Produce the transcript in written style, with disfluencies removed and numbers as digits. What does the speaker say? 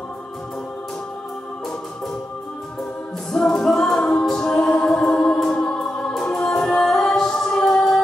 Zobaczę nareszcie.